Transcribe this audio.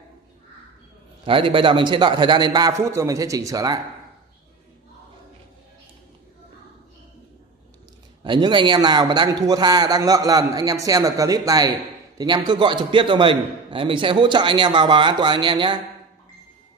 Đấy, thì bây giờ mình sẽ đợi thời gian đến 3 phút rồi mình sẽ chỉnh sửa lại. Đấy, những anh em nào mà đang thua tha, đang nợ lần, anh em xem được clip này thì anh em cứ gọi trực tiếp cho mình. Đấy, mình sẽ hỗ trợ anh em vào bờ an toàn anh em nhé.